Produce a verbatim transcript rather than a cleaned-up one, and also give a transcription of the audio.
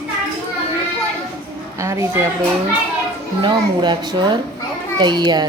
આ રીતે આપણો ન મૂળાક્ષર તૈયાર.